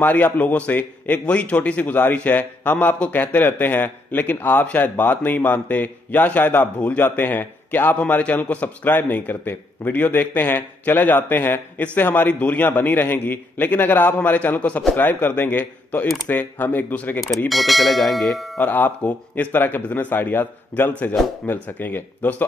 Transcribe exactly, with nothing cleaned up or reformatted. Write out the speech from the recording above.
हमारी आप लोगों से एक वही छोटी सी गुजारिश है, हम आपको कहते रहते हैं लेकिन आप शायद बात नहीं मानते या शायद आप भूल जाते हैं कि आप हमारे चैनल को सब्सक्राइब नहीं करते। वीडियो देखते हैं, चले जाते हैं, इससे हमारी दूरियां बनी रहेंगी। लेकिन अगर आप हमारे चैनल को सब्सक्राइब कर देंगे तो इससे हम एक दूसरे के करीब होते चले जाएंगे और आपको इस तरह के बिजनेस आइडियाज जल्द से जल्द मिल सकेंगे। दोस्तों।